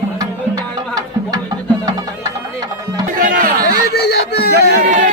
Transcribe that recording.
Jai BJP.